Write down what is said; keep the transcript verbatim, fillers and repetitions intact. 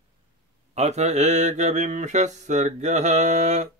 अथ एकविंशः सर्गः।